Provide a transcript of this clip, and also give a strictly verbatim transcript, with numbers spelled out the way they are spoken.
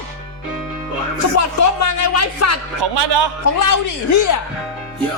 สปอร์ตโก๊กมาไงไวะไอ้สัตว์ ของมันเหรอ ของเราดิเฮีย